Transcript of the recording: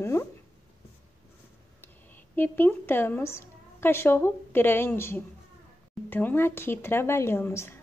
E pintamos o cachorro grande. Então, aqui trabalhamos.